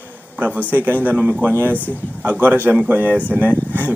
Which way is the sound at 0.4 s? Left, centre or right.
Right.